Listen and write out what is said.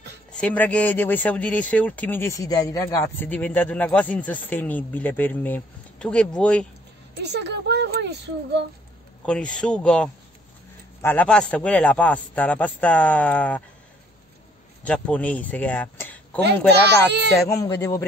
Sembra che devo esaudire i suoi ultimi desideri, ragazzi, è diventata una cosa insostenibile per me. Tu che vuoi? Il sacrapone con il sugo. Con il sugo? Ma la pasta, quella è la pasta giapponese che è. Comunque ragazze, comunque devo